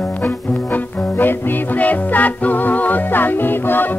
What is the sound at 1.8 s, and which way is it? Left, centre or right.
Music, left.